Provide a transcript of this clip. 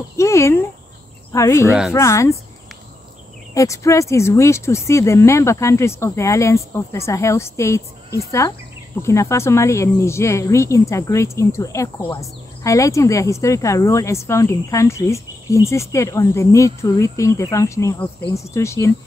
In Paris, France, expressed his wish to see the member countries of the Alliance of the Sahel States, ISA, Burkina Faso, Mali, and Niger, reintegrate into ECOWAS. Highlighting their historical role as founding countries, he insisted on the need to rethink the functioning of the institution.